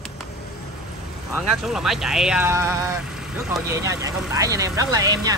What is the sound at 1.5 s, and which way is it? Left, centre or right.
Speech, centre.